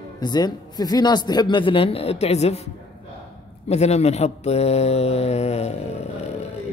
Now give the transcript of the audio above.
زين، في ناس تحب مثلا تعزف، مثلا بنحط.